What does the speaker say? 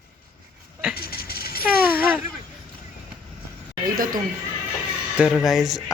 एकदा तोंड. तर गाईज.